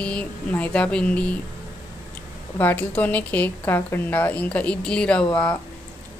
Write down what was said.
మైదా పిండి వాటితోనే కేక్ కాకుండా ఇంకా ఇడ్లీ రవ్వ.